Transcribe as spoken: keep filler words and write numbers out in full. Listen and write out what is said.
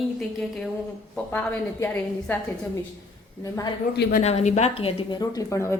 તે કહે કે હું પપ્પા આવે ને ત્યારે એની સાથે જમીશ. ને મારે રોટલી બનાવવાની બાકી હતી, મેં રોટલી પણ હવે.